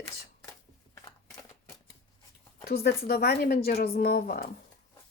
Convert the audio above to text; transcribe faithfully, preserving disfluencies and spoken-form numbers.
Tu zdecydowanie będzie rozmowa.